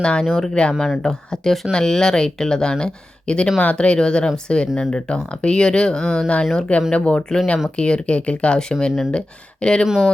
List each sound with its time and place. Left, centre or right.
0.0 s speech: centre
0.3 s speech: centre
6.9 s speech: left
9.8 s speech: centre